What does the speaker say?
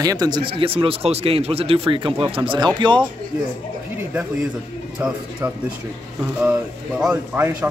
Hamptons and you get some of those close games. What does it do for you come playoff time? Does it help you all? Yeah, PD definitely is a tough, tough district. But all iron sharpens.